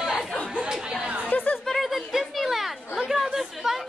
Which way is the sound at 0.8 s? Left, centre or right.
Right.